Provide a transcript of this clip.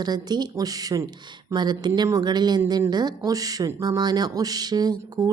ഉഷുൻ. മരത്തിന്റെ മുകളിൽ എന്തുണ്ട്? ഉഷുൻ. മമാന ഉഷ്?